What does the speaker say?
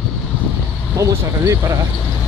Vamos a reunir para